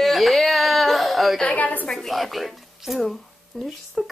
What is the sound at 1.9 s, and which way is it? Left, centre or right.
A woman's voice, centre.